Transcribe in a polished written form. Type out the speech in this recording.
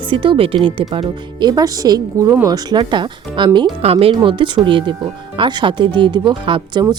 মিক্সিতেও বেটে নিতে পারো। এবার সেই গুঁড়ো মশলাটা আমি আমের মধ্যে ছড়িয়ে দেব, আর সাথে দিয়ে দিব হাফ চামচ।